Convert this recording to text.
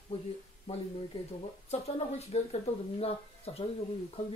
ꯃꯣꯏꯒꯤ ꯃꯂꯤꯟ ꯑꯣꯏ ꯀꯩ ꯇꯧꯕ ꯆꯞ ꯆꯥꯅ ꯑꯩꯈꯣꯏ ꯁꯤꯗ ꯀꯩꯅꯣ ꯇꯧꯗꯕꯅꯤꯅ ꯆꯞ ꯆꯥꯅ ꯑꯩꯈꯣꯏ ꯈꯪꯗꯦ꯫